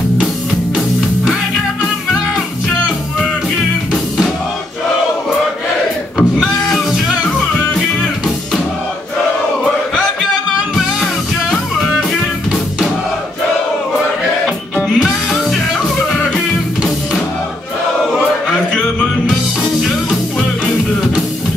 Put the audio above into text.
I got my mojo working. Mojo working. Mojo working. I got my mojo working. Mojo working. Mojo working. I've got my mojo working.